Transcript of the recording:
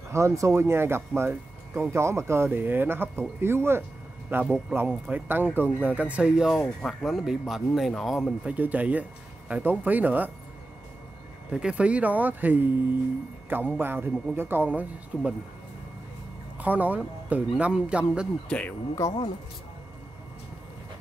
Hên xui nha, gặp mà con chó mà cơ địa nó hấp thụ yếu á, là buộc lòng phải tăng cường canxi vô, hoặc nó bị bệnh này nọ mình phải chữa trị á, lại tốn phí nữa. Thì cái phí đó thì cộng vào thì một con chó con nó trung bình khó nói lắm, từ 500 đến 1 triệu cũng có nữa.